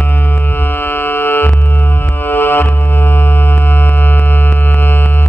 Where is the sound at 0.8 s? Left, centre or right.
Left.